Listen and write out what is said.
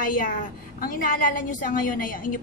Ay ang inaalala nyo sa ngayon ay ang inyo.